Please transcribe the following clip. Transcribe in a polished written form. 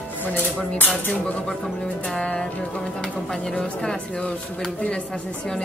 Bueno, yo por mi parte, un poco por complementar lo que comenta mi compañero Óscar, ha sido súper útil esta sesión.